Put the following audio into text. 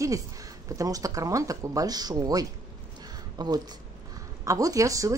Потому что карман такой большой. Вот. А вот я сшила.